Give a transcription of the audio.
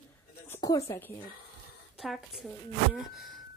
Of course I can. Tak, czy nie?